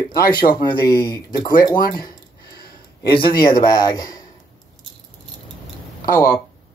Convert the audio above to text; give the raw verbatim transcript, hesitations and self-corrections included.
Knife sharpener, the, the grit one, is in the other bag. Oh well.